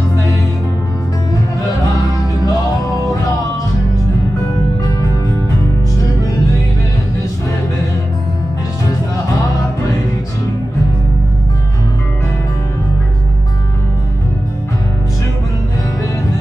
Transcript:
Thing that I can hold on to. To believe in this living is just a hard way to. To believe in.